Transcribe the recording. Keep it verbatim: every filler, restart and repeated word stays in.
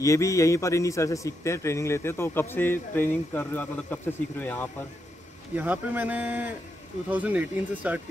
ये भी यहीं पर इन्हीं सर से सीखते हैं, ट्रेनिंग लेते हैं। तो कब से ट्रेनिंग कर रहे हो आप, मतलब कब से सीख रहे हो यहाँ पर? यहाँ पे मैंने दो हज़ार अठारह से स्टार्ट।